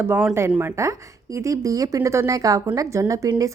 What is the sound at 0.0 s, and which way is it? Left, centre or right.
Speech, right.